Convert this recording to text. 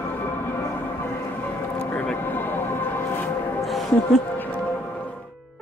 Perfect.